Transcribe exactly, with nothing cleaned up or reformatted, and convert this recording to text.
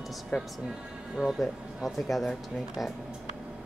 Into strips and rolled it all together to make that.